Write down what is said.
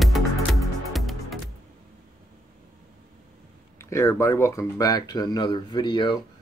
Hey everybody, welcome back to another video.